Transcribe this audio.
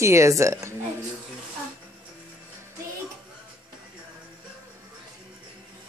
Is it? It's a big.